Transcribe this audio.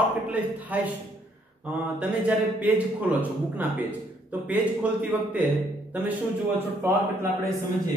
એટલે થાય શું? તમે જ્યારે પેજ ખોલો છો, બુકના પેજ, તો પેજ ખોલતી વખતે તમે શું જુઓ છો? ટોર્ક એટલે આપણે સમજીએ.